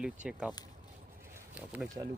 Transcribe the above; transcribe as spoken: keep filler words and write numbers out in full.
છે કામ, તો આપણે ચાલુ.